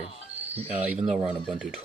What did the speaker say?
Even though we're on Ubuntu